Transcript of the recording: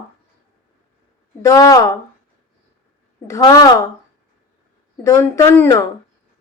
দ, ধ, দন্তন্য।